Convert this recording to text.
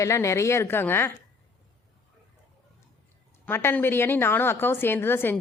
எல்லாம் நிறைய இருக்காங்க. மட்டன் பிரியாணி நானும் அக்காவும் சேர்ந்து தான் செஞ்சோம்.